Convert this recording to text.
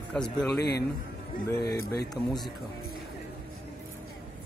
מרכז ברלין בבית המוזיקה.